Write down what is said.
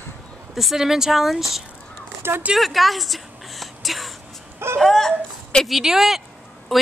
The cinnamon challenge. Don't do it, guys. If you do it, we